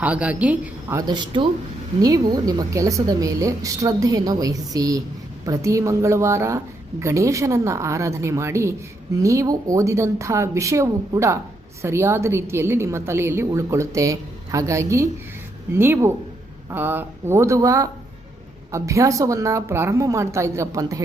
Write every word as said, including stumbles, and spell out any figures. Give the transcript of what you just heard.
ಹಾಗಾಗಿ ಆದಷ್ಟು ನೀವು ನಿಮ್ಮ ಕೆಲಸದ ಮೇಲೆ ಶ್ರದ್ಧೆಯನ್ನು ವಹಿಸಿ. ಪ್ರತಿ ಮಂಗಳವಾರ ಗಣೇಶನನ್ನು ಆರಾಧನೆ ಮಾಡಿ. ನೀವು ಓದಿದಂಥ ವಿಷಯವೂ ಕೂಡ ಸರಿಯಾದ ರೀತಿಯಲ್ಲಿ ನಿಮ್ಮ ತಲೆಯಲ್ಲಿ ಉಳ್ಕೊಳ್ಳುತ್ತೆ. ಹಾಗಾಗಿ ನೀವು ಓದುವ ಅಭ್ಯಾಸವನ್ನು ಪ್ರಾರಂಭ ಮಾಡ್ತಾ ಇದ್ರಪ್ಪ ಅಂತ.